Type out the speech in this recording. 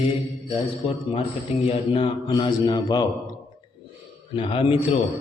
Rajkot marketing યાર્ડના અનાજના ભાવ. અને હા મિત્રો.